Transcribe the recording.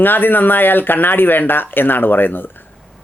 ചങ്ങാതി നന്നായാൽ കണ്ണാടി വേണ്ട എന്നാണ് പറയുന്നത്.